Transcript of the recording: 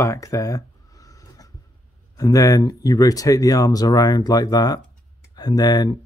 back there. And then you rotate the arms around like that, and then